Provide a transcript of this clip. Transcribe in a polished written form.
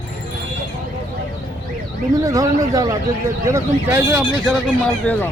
বিভিন্ন ধরনের জাল আছে, যেরকম চাইবে আপনি সেরকম মাল পেয়ে যাবেন।